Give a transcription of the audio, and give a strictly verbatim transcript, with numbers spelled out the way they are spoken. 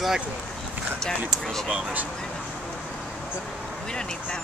Exactly. Don't appreciate Photo bombers. that. We don't need that.